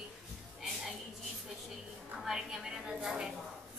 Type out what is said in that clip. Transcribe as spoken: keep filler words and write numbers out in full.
And Ali ji specially, हमारे camera दादा है।